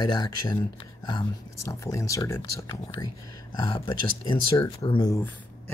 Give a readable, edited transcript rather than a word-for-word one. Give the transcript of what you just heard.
Action. It's not fully inserted, so don't worry. But just insert, remove.